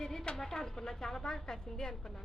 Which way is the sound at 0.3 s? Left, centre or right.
Centre.